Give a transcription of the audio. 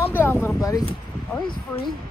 Calm down, little buddy. Oh, he's free.